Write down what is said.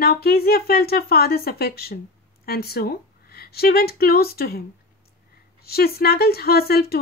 Now Kezia felt her father's affection, and so she went close to him. She snuggled herself to